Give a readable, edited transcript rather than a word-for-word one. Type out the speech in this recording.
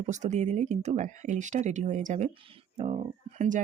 পোস্ত দিয়ে দিলেই কিন্তু ইলিশটা রেডি হয়ে যাবে। তো।